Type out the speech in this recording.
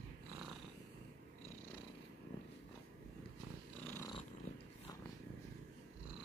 (no speech)